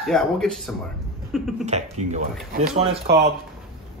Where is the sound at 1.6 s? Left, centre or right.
Right.